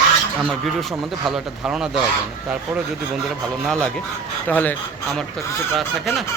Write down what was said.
আমার ভিডিও সম্বন্ধে ভালো একটা ধারণা দেওয়ার জন্য। তারপরেও যদি বন্ধুরা ভালো না লাগে তাহলে আমার তো কিছু করার থাকে না।